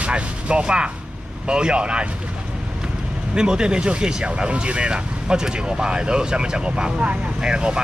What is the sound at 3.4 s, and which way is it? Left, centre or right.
A man's voice, right.